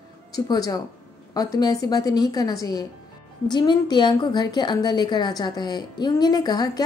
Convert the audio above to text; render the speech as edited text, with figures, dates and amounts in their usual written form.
चुप हो जाओ और तुम्हें ऐसी बातें नहीं करना चाहिए। जिमिन तियांग को घर के अंदर लेकर आ जाता है। युंगी ने कहा, क्या